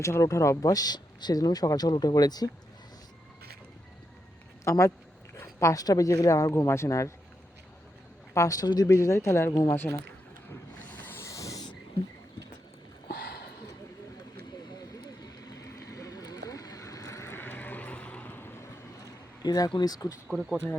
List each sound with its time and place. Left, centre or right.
0.0 s speech: left
4.6 s speech: left
8.3 s speech: left
8.9 s speech: left
9.5 s speech: left
10.8 s a sound: centre
11.2 s a sound: left
15.2 s vehicle: left
19.4 s speech: left
20.2 s speech: centre